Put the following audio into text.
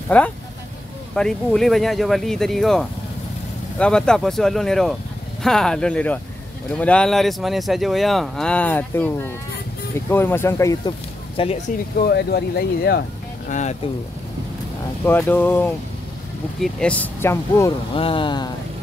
Bara? 4.000 lai banyak jo bali tadi ko. Lah batal puaso alun lai doh. Ha, alun lai doh. Mudah-mudahan laris manis sajo yo. Ha, tu. Biko masuak ka YouTube. Caliak si biko 2 hari lai yo. Ha, tu. Ha, ko ado Bukit Es Campur. Ha.